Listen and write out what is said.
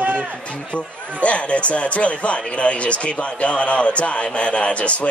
Different people. Yeah, and it's really fun. You know, you just keep on going all the time and just switch.